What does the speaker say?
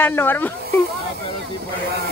Norma.